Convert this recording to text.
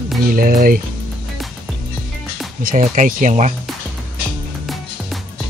นี่เลย ไม่ใช่ใกล้เคียงวะ